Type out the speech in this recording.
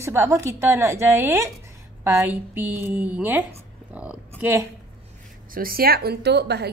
Sebab apa? Kita nak jahit piping eh. Okey. So siap untuk bahagian.